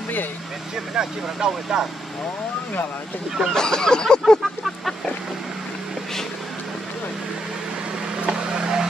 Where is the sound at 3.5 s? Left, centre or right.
Centre.